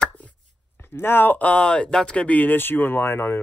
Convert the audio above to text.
Now, that's going to be an issue in line on